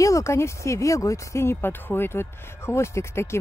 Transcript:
Белок они все бегают, все не подходят. Вот хвостик с таким.